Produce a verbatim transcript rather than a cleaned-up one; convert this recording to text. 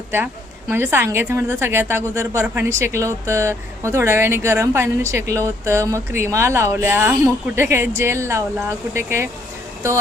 होत्या. म्हणजे सांगायचं म्हणजे सगळ्यात अगोदर बर्फाने शेकलं होतं, मग थोड्या वेळाने गरम पाण्याने शेकलं होतं, मग क्रीमा लावल्या, मग कुठे काय जेल लावला, कुठे काय तो.